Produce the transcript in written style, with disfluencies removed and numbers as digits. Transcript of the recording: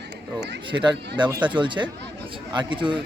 তো সেটার ব্যবস্থা চলছে। আর কিছু।